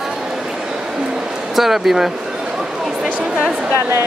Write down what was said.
Co robimy? Jesteśmy teraz w galerii.